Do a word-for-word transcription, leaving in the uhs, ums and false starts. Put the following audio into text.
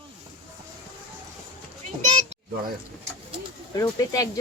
রোপেতে একজন।